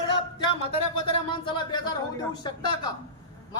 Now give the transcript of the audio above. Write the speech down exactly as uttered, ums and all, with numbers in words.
त्या म्हाताऱ्या कोताऱ्या माणसाला बेजार होऊ देऊ शकता का?